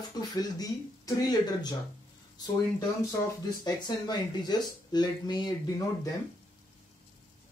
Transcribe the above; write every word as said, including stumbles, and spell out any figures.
To fill the three liter jug. So in terms of this x and y integers, let me denote them.